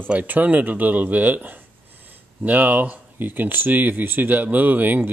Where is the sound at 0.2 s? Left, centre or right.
Right.